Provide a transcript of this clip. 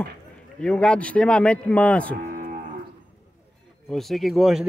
E um gado extremamente manso. Você que gosta de